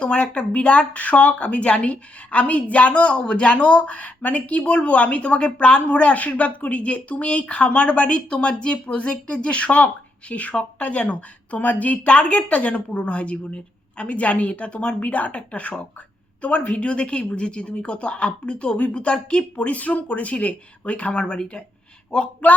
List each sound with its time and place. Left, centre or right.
0.0 s speech: left
12.0 s speech: left